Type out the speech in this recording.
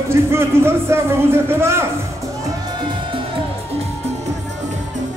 Un petit peu tous ensemble, vous êtes là?